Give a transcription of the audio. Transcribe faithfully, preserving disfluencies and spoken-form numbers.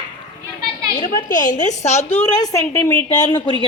இருபத்தி ஐந்து சதுர சென்டிமீட்டர்னு குறிக்கணும்.